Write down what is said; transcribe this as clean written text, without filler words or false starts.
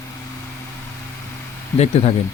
দেখতে থাকেন।